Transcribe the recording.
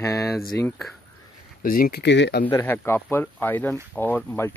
हैं zinc, zinc के अंदर है कॉपर, आयरन और मल्टी।